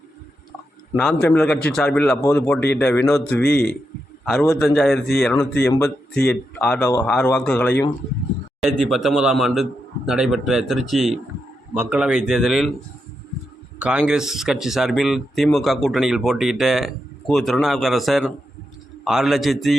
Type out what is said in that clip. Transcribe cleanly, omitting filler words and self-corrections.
நாம் தமிழர் கட்சி சார்பில் அப்போது போட்டியிட்ட வினோத் வி 65,286 வாக்குகளையும், 2019ஆம் ஆண்டு நடைபெற்ற திருச்சி மக்களவைத் தேர்தலில் காங்கிரஸ் கட்சி சார்பில் திமுக கூட்டணியில் போட்டியிட்ட கு. திருநாவுக்கரசர் 6 லட்சத்தி.